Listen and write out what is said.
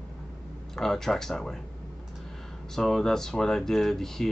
tracks that way. So that's what I did here.